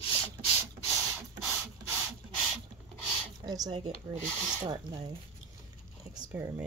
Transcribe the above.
As I get ready to start my experiment.